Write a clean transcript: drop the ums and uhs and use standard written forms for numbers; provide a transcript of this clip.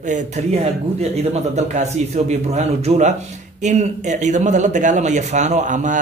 Taliyaha guud ee ciidamada dalkaasi Ethiopia, Birhanu Jula, in ciidamada la dagaalamaya Faano ama.